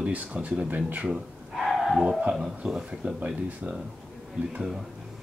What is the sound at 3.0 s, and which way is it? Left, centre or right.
Speech, right.